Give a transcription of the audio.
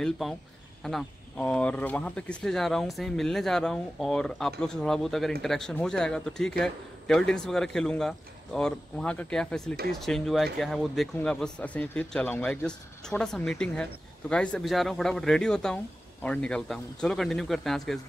मिल पाऊँ, है ना। और वहाँ पे किस लिए जा रहा हूँ, सही मिलने जा रहा हूँ और आप लोग से थोड़ा बहुत अगर इंटरेक्शन हो जाएगा तो ठीक है, टेबल टेनिस वगैरह खेलूँगा और वहाँ का क्या फैसिलिटीज़ चेंज हुआ है क्या है वो देखूँगा, बस ऐसे ही फिर चलाऊँगा। एक जस्ट छोटा सा मीटिंग है। तो गाइस अभी जा रहा हूँ, फटाफट रेडी होता हूँ और निकलता हूँ। चलो कंटिन्यू करते हैं आज के इस।